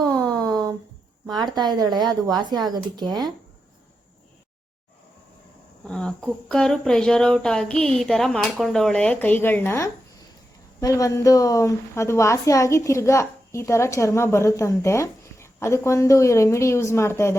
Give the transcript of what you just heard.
ಮಾಡ್ತಾ ಇದ್ದಾಳೆ ಅದು ವಾಸಿ ಆಗೋದಕ್ಕೆ. Cooker pressure out ಆಗಿ ಈ ಥರ ಮಾಡ್ಕೊಂಡವಳೆ ಕೈಗಳನ್ನ. ಆಮೇಲೆ ಒಂದು ಅದು ವಾಸಿ ಆಗಿ ತಿರ್ಗಾ ಈ ಥರ ಚರ್ಮ ಬರುತ್ತಂತೆ. ಅದಕ್ಕೊಂದು ರೆಮಿಡಿ ಯೂಸ್ ಮಾಡ್ತಾ ಇದ್ದಾಳೆ.